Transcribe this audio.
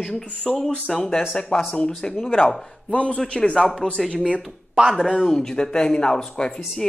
Conjunto solução dessa equação do segundo grau. Vamos utilizar o procedimento padrão de determinar os coeficientes.